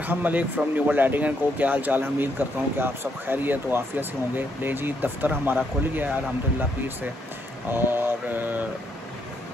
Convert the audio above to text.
हम Malik from New World Lighting and Co। क्या हाल चाल है? उम्मीद करता हूँ कि आप सब खैरियत तो आफियत से होंगे। ले जी, दफ्तर हमारा खुल गया है अल्हम्दुलिल्लाह पीर से और।